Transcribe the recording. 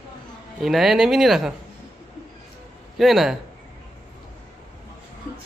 इनाया ने भी नहीं रखा। क्यों इनाया?